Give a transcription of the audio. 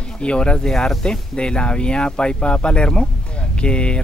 Y obras de arte de la vía Paipa-Palermo, que